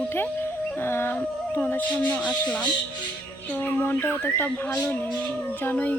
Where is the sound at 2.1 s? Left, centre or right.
Centre.